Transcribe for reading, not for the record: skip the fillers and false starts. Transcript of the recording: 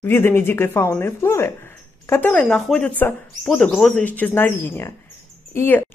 видами дикой фауны и флоры, которые находятся под угрозой исчезновения. И